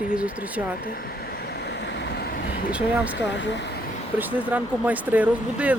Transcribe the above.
Її зустрічати. І що я вам скажу? Прийшли зранку майстри, розбудили.